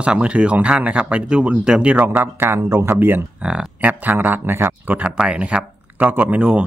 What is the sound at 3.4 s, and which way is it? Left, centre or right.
Speech, centre.